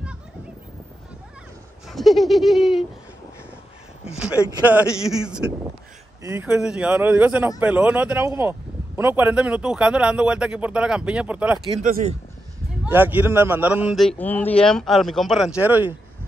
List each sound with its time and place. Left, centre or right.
1.9 s speech: centre
4.5 s speech: centre
11.8 s speech: right
12.8 s speech: centre